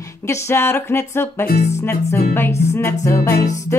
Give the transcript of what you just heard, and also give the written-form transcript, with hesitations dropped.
Geschah doch net so beis, net so beis, net so beis.